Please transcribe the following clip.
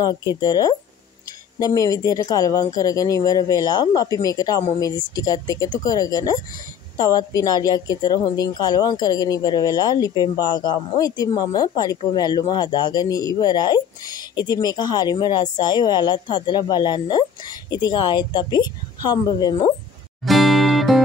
විතර. දැන් මේ විදිහට කලවම් කරගෙන ඉවර වෙලා අපි මේකට අමු මිරිස් ටිකත් එකතු කරගෙන තවත් විනාඩියක් විතර හොඳින් කලවම් කරගෙන ඉවර වෙලා ලිපෙන් බාගමු. ඉතින් මම පරිප්පු මැල්ලුම හදාගෙන ඉවරයි. ඉතින් මේක හරිම රසයි. ඔයාලත් හදලා බලන්න. ඉතින් ආයෙත් අපි හම්බ වෙමු.